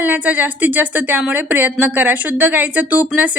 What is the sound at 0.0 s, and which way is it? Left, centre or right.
Speech, right.